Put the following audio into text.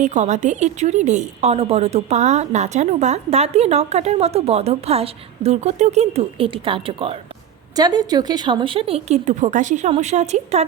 কমাতে এর জুড়ি নেই। অনবরত পা নাচানো বা দাঁত দিয়ে নখ কাটার মতো বদভ্যাস দূর করতেও কিন্তু এটি কার্যকর। যাদের চোখে সমস্যা নেই কিন্তু ফোকাসি সমস্যা আছে, তাদের।